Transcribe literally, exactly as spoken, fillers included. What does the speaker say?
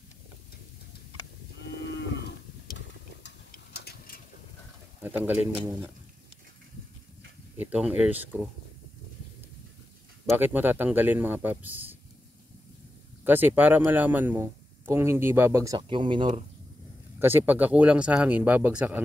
Natanggalin mo muna itong air screw. Bakit mo tatanggalin mga paps? Kasi para malaman mo kung hindi babagsak yung minor. Kasi pagkakulang sa hangin, babagsak ang